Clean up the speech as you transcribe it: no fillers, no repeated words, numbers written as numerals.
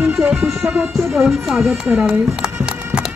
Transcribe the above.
पुष्पगुच्छ देऊन स्वागत करावे.